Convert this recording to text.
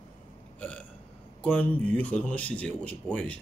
关于合同的细节，我是不会。